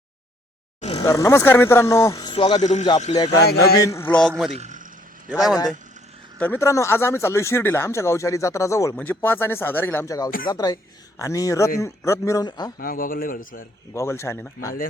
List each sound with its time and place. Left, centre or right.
0.8 s vehicle: left
1.0 s speech: centre
3.3 s speech: left
3.8 s speech: centre
4.5 s a sound: right
5.3 s speech: centre
6.4 s speech: centre
12.8 s speech: left
13.9 s speech: centre